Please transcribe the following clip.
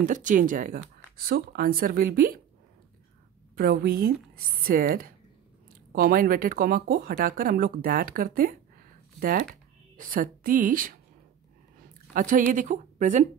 अंदर चेंज आएगा। So answer will be Praveen said, comma inverted comma को हटाकर हम लोग दैट करते हैं, that Satish. अच्छा ये देखो प्रेजेंट।